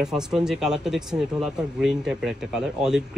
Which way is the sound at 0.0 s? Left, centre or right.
Centre.